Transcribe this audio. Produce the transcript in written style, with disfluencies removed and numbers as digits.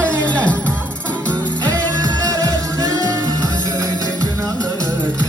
Eller. Eller, eller.